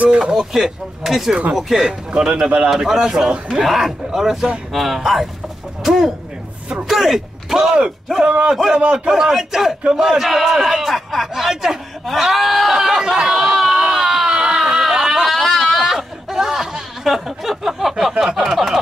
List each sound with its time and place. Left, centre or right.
0.4 s a man's voice: centre
1.9 s speech: right
2.7 s a man's voice: centre
8.3 s a man's voice: right
8.7 s a man's voice: centre
12.7 s chatter: centre
13.7 s a sound: centre
15.2 s a sound: centre
18.2 s a man's voice: centre